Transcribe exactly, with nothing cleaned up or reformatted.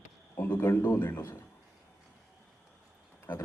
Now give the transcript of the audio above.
ಒಂದು ಗಂಡು, ಒಂದು ಹೆಣ್ಣು ಸರ್. ಅದ್ರ.